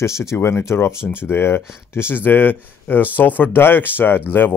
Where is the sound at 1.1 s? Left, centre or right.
Left.